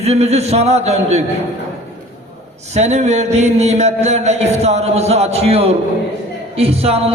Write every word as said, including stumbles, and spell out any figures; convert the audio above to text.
Yüzümüzü sana döndük. Senin verdiğin nimetlerle iftarımızı açıyor. İhsanını